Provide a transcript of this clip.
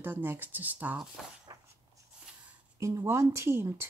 The next stop. In one team.